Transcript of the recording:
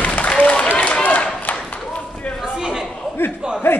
Nyt! Hei!